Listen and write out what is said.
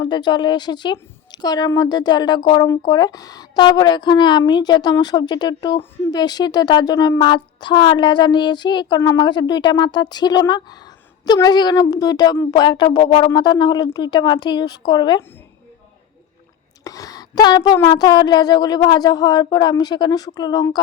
মধ্যে চলে এসেছি। কড়ার মধ্যে তেলটা গরম করে তারপর এখানে আমি যেহেতু আমার সবজিটা একটু বেশি, তো তার জন্য মাথা আর লেজা নিয়েছি, কারণ আমার কাছে দুইটা মাথা ছিল না। তোমরা সেখানে দুইটা, একটা বড় মাথা না হলে দুইটা মাথা ইউজ করবে। তারপর মাথা আর লেজাগুলি ভাজা হওয়ার পর আমি সেখানে শুকনো লঙ্কা।